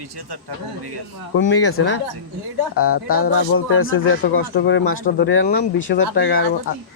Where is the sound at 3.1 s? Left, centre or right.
Left.